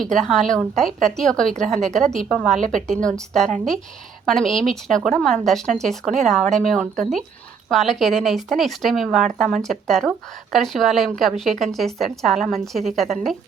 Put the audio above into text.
విగ్రహాలు ఉంటాయి. ప్రతి ఒక్క విగ్రహం దగ్గర దీపం వాళ్ళే పెట్టింది ఉంచుతారండి. మనం ఏమి ఇచ్చినా కూడా మనం దర్శనం చేసుకుని రావడమే ఉంటుంది. వాళ్ళకి ఏదైనా ఇస్తే నెక్స్ట్ టైం మేము వాడతామని చెప్తారు. కానీ శివాలయంకి అభిషేకం చేస్తే చాలా మంచిది కదండి.